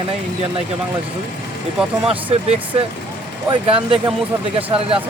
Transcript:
নাই ইন্ডিয়ান নায়িকা বাংলাদেশের ছবি। এই প্রথম আসছে, দেখছে, ওই গান দেখে মুসার দেখে শারীরিক।